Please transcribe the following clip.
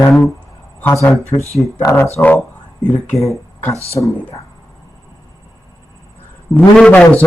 화살 표시 따라서 이렇게 갔습니다. 누에바에서.